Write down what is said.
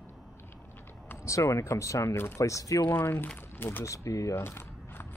So when it comes time to replace the fuel line, we'll just be